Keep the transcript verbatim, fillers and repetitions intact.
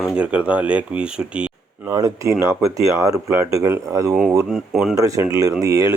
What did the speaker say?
அமைஞ்சிருக்கிறது தான் lake view city. நானூற்றி நாற்பத்தி ஆறு பிளாட்டுகள், அதுவும் ஒன் ஒன்றரை சென்டிலிருந்து ஏழு.